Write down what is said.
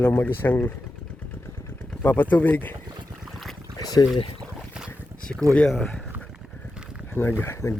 Lang mag-isang papatubig kasi si Kuya nag.